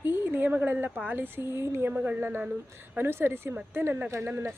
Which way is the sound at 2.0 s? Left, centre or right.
Right.